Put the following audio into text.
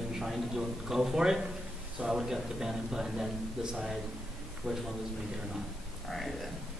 Trying to go for it. So I would get the band input and then decide which one was make it or not. All right then.